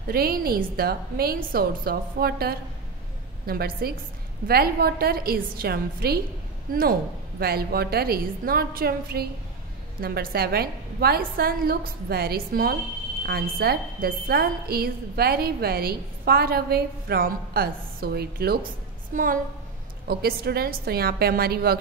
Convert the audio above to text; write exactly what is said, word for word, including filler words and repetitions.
Rain is the main source of water. Number six, well water is germ free. No, well water is not germ free. Number seven, why sun looks very small? Answer, the sun is very very far away from us, so it looks small. Okay students, तो यहाँ पे हमारी work.